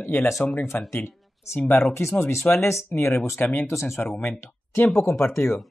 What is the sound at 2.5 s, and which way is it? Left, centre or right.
Speech, left.